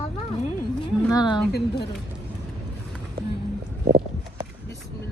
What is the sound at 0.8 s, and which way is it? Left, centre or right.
Speech, centre.